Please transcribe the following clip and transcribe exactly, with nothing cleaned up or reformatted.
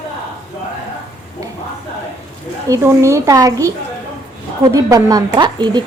ಇದು ನೀಟಾಗಿ ಕುದಿ ಬಂದ ನಂತರ ಇದಕ್ಕೆ.